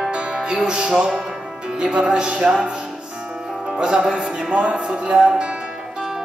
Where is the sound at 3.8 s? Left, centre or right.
Right.